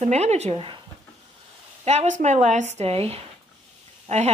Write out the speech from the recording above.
The manager. That was my last day. I